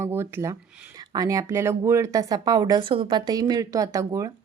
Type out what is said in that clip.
मग ओतला. आणि आपल्याला गूळ तसा पावडर स्वरूपातही मिळतो आता गूळ.